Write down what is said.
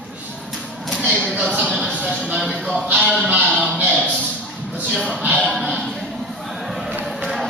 Okay, we've got something special now. We've got Iron Man up next. Let's hear from Iron Man.